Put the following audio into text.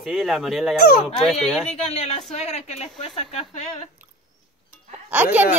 Sí, la Mariela ya lo puesto. Ay, ahí díganle a la suegra que les cuesta café. ¿A quién?